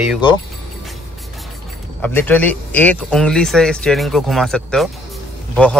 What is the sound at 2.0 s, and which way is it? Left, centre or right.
Speech, centre.